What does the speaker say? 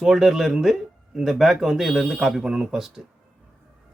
ஷோல்டர்லேருந்து இந்த பேக்கை வந்து இதிலேருந்து காப்பி பண்ணணும் ஃபஸ்ட்டு.